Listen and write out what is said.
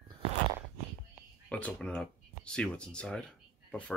Let's open it up, see what's inside. But first,